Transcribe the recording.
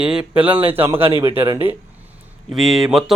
పిల్లల్ని అయితే అమ్మకానికి పెట్టారండి. ఇవి మొత్తం.